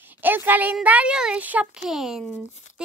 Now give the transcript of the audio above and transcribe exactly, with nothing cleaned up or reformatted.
El calendario de Shopkins.